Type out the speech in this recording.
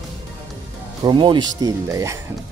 Chromoly steel. Ayan.